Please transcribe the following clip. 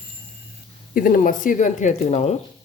ಇದನ್ನು ಮಸೀದು ಅಂತ ಹೇಳ್ತೀವಿ ನಾವು.